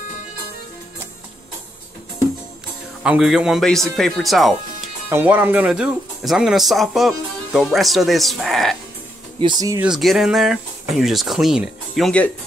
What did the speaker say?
I'm going to get one basic paper towel. And what I'm going to do is I'm going to sop up the rest of this fat. You see, you just get in there and you just clean it. You don't get.